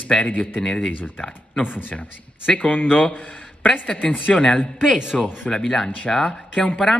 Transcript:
Speri di ottenere dei risultati. Non funziona così. Secondo, presta attenzione al peso sulla bilancia, che è un parametro.